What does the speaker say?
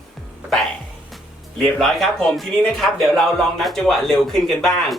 8เรียบร้อยครับผมทีนี้นะครับเดี๋ยวเราลองนับจังหวะเร็วขึ้นกันบ้าง